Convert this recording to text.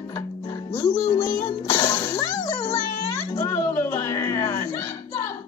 Lululand? Lululand! Lululand! Shut the